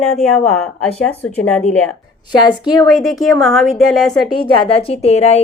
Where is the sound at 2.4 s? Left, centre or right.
Centre.